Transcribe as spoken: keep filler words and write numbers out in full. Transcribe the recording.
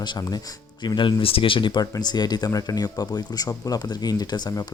সামনে। Criminal investigation department, সিআইডিতে আমরা একটা নিয়োগ পাবো। এগুলো সবগুলো আপনাদেরকে ইন ডিটেলস আমি।